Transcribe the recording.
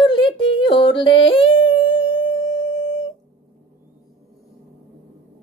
Oodle.